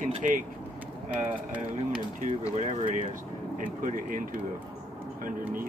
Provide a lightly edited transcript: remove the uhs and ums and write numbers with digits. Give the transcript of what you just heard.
Can take an aluminum tube or whatever it is and put it into underneath.